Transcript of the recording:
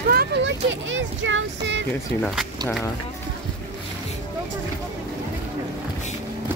Papa, look, it is Joseph. Yes, Ina.